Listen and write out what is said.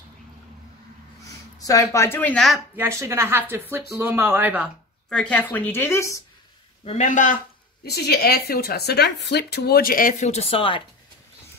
So by doing that, you're actually going to have to flip the lawnmower over. Very careful when you do this. Remember, this is your air filter, so don't flip towards your air filter side.